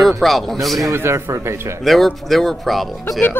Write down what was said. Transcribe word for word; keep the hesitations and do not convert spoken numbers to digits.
There were problems. Nobody was there for a paycheck. There were there were problems. But yeah.